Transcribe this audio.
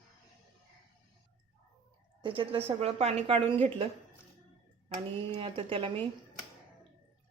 त्याच्यातलं सगळं पाणी काढून घेतलं आणि आता त्याला मी.